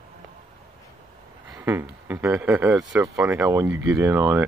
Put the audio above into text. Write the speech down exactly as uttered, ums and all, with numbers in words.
It's so funny how when you get in on it.